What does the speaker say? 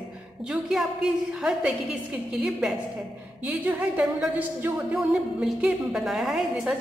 जो कि आपकी हर तरीके की स्किन के लिए बेस्ट है। ये जो है डर्मेटोलॉजिस्ट जो होते हैं उनने मिलके बनाया है, रिसर्च।